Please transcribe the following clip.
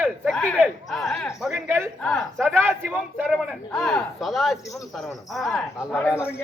சக்திவேல். மகன்கள் சதாசிவம் சரவணன். சதாசிவம் சரவணன். நல்ல வேலை.